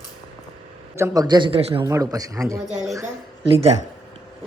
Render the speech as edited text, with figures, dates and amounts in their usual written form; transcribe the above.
ચંપક, જય શ્રી કૃષ્ણ. હું મળું પછી સાંજે. મોજા લીધા? લીધા.